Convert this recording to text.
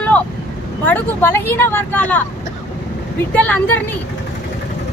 బడుగు బలహీన వర్గాల బిడ్డలందరినీ.